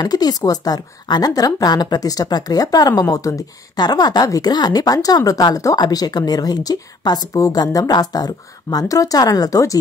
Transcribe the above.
తీసుకువస్తారు. అనంతరం ప్రాణప్రతిష్ఠ ప్రక్రియ ప్రారంభమవుతుంది. తర్వాత విగ్రహాన్ని పంచామృతాలతో అభిషేకం నిర్వహించి పసుపు, గంధం రాస్తారు. మంత్రోచ్చారణలతో.